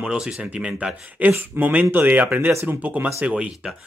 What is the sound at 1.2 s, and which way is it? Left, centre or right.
Speech, right.